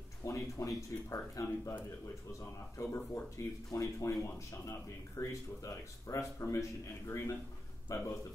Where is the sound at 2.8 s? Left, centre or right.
Left.